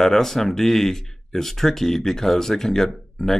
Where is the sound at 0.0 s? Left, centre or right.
Centre.